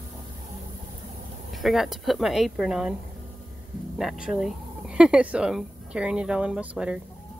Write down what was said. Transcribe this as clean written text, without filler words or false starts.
Forgot to put my apron on, naturally. So I'm carrying it all in my sweater.